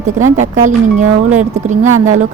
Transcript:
எடுத்துக்கிறேன். தக்காளி நீங்கள் எவ்வளோ எடுத்துக்கிறீங்களோ அந்த அளவுக்கு.